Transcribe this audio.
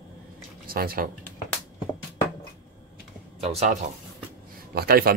生抽、就砂糖，嗱，雞粉。